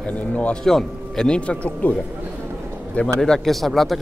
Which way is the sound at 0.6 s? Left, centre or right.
Centre.